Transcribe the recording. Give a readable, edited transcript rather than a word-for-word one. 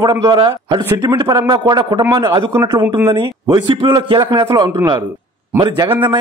ఇవ్వడం ద్వారా అటు సెంటిమెంట్ పరంగా కూడా కుటుంబాన్ని ఆదుకున్నట్లు ఉంటుందని వైసీపీలో కీలక నేతలు అంటున్నారు. మరి జగన్ నిర్ణయం.